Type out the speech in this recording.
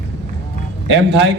એમ થાય.